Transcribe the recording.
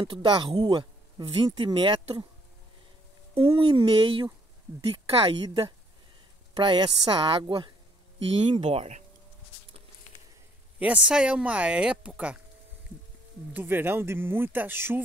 Da rua, 20 metros, 1,5 de caída para essa água ir embora. Essa é uma época do verão de muita chuva.